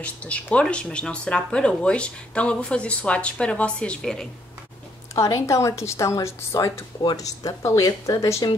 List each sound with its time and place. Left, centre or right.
0.0 s speech: centre
5.1 s a woman's voice: left